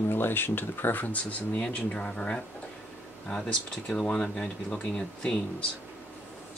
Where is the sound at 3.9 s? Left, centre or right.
Centre.